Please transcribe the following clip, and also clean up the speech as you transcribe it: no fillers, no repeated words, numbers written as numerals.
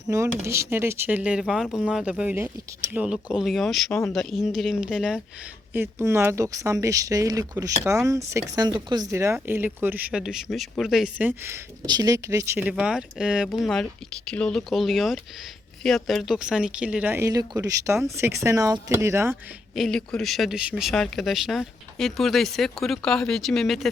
Nur vişne reçelleri var. Bunlar da böyle 2 kiloluk oluyor. Şu anda indirimdeler. Evet, bunlar 95 lira 50 kuruştan 89 lira 50 kuruşa düşmüş. Burada ise çilek reçeli var. Bunlar 2 kiloluk oluyor. Fiyatları 92 lira 50 kuruştan 86 lira 50 kuruşa düşmüş arkadaşlar. Evet, burada ise kuru kahveci Mehmet.